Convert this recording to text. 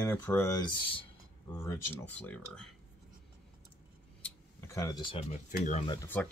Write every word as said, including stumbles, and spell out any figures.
Enterprise original flavor. I kind of just have my finger on that deflector.